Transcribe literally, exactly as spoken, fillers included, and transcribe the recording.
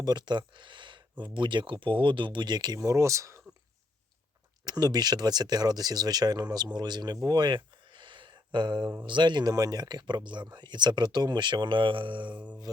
Оберта в будь-яку погоду, в будь-який мороз. Ну, більше двадцяти градусів, звичайно, у нас морозів не буває. Е, Взагалі немає ніяких проблем. І це при тому, що вона е,